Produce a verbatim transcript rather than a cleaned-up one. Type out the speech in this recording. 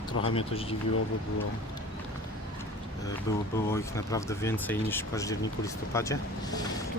Trochę mnie to zdziwiło, bo było, e, było, było ich naprawdę więcej niż w październiku, listopadzie.